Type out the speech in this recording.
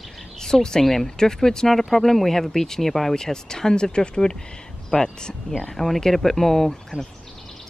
Sourcing them. Driftwood's not a problem. We have a beach nearby which has tons of driftwood, but yeah, I want to get a bit more kind of